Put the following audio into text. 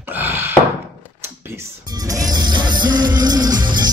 Peace.